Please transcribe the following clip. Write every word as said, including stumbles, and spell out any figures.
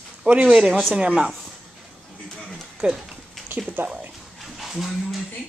What are you eating? What's in your mouth? Good. Keep it that way.